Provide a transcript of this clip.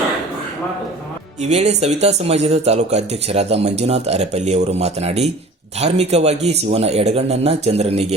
ಈ ವೇಳೆ ಸವಿತಾ ಸಮಾಜದ ತಾಲೂಕಾ ಅಧ್ಯಕ್ಷರಾದ ಮಂಜುನಾಥ್ ಅರೆಪಲ್ಲಿ ಅವರು ಮಾತನಾಡಿ, ಧಾರ್ಮಿಕವಾಗಿ ಶಿವನ ಎಡಗಣ್ಣನ್ನ ಚಂದ್ರನಿಗೆ.